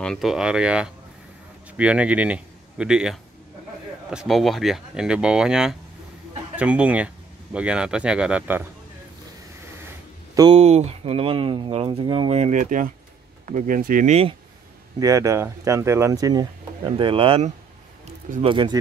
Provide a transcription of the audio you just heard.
Untuk area spionnya gini nih, gede ya, atas bawah dia, yang di bawahnya cembung ya, bagian atasnya agak datar. Tuh teman-teman, kalau misalnya pengen lihat ya, bagian sini dia ada cantelan sini ya, cantelan. Terus bagian sini.